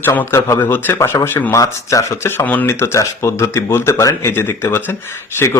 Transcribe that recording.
চমৎকার ভাবে হচ্ছে। পাশাপাশি মাছ চাষ হচ্ছে, সমন্বিত চাষ পদ্ধতি বলতে পারেন। এই যে দেখতে পাচ্ছেন শেকড়।